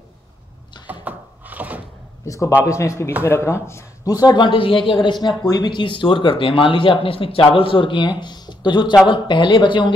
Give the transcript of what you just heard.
इसको वापस मैं इसके बीच में रख रहा हूँ। दूसरा एडवांटेज ये है कि अगर इसमें आप कोई भी चीज़ स्टोर करते हैं, मान लीजिए आपने इसमें चावल स्टोर किए हैं, तो जो चावल पहले बचे होंगे।